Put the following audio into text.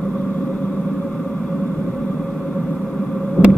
(no speech)